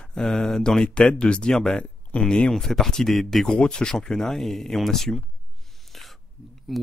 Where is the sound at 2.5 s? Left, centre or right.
Centre.